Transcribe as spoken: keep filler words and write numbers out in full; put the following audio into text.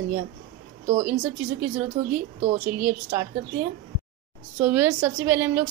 धनिया। तो इन सब चीज़ों की ज़रूरत होगी। तो चलिए अब स्टार्ट करते हैं। सो व्यूअर्स, सबसे पहले हम लोग।